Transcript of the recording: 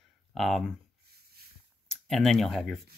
And then you'll have your